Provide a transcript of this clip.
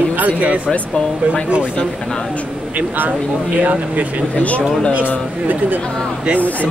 Using the flexible micro LED technology. So in here, we can show the Then we can.